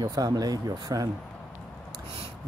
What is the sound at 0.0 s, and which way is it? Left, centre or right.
Speech, right.